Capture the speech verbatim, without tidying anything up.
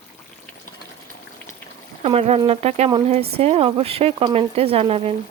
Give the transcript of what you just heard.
আমার রান্নাটা কেমন হয়েছে অবশ্যই কমেন্টে জানাবেন।